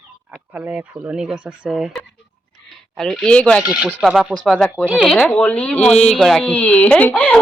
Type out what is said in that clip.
আগফালে ফুলনি গছ আছে। আৰু এইগৰাকী পুষ্পা বা পুষ্পা যাক কৈ থাকোঁ যে, এইগৰাকী।